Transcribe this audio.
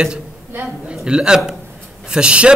الأب. فالشاب.